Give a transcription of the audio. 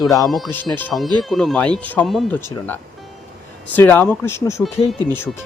রামকৃষ্ণের সঙ্গে কোনো মায়িক সম্বন্ধ ছিল না। শ্রীরামকৃষ্ণ সুখেই তিনি সুখী।